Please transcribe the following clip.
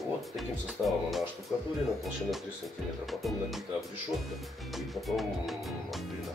Вот таким составом она оштукатурена толщиной 3 сантиметра, потом набита обрешетка и потом глина.